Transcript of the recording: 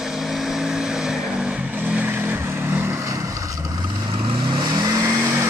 (no speech)